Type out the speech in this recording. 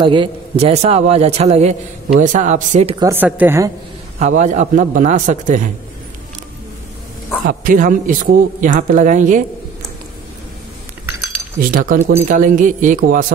लगे, जैसा आवाज़ अच्छा लगे वैसा आप सेट कर सकते हैं, आवाज़ अपना बना सकते हैं। अब फिर हम इसको यहाँ पे लगाएंगे, इस ढक्कन को निकालेंगे, एक वाशर।